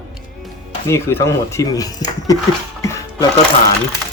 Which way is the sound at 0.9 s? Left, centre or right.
Centre.